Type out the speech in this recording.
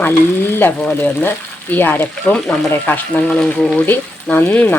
നല്ല പോലെ ഒന്ന് ഈ അരപ്പും നമ്മുടെ കഷ്ണങ്ങളും കൂടി നന്നായി.